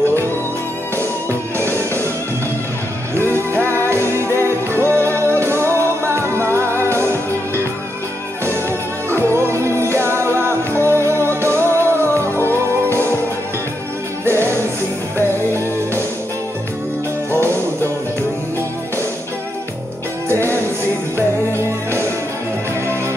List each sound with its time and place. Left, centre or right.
1.6 s music: right
3.3 s music: right
14.2 s music: right
17.3 s music: right
20.2 s music: right
21.5 s music: right